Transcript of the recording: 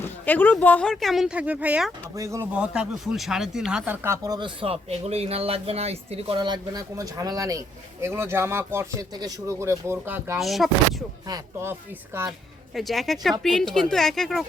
এগুলো বহর কেমন থাকবে ভাইয়া? আপু, এগুলো বহর থাকবে ফুল 3.5 হাত, আর কাপড় হবে সফট। এগুলো ইনার লাগবে না, ইস্ত্রি করা লাগবে না, কোনো ঝামেলা নেই। এগুলো জামা কটসেট থেকে শুরু করে বোরকা, গাউন, সবকিছু। হ্যাঁ, টপ, স্কার্ট, এই যে এক একটা প্রিন্ট সব করতে কিন্তু এক এক রকম।